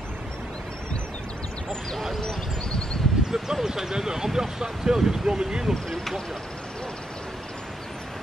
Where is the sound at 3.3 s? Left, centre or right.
Centre.